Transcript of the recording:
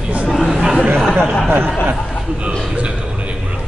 No, he's not going anywhere.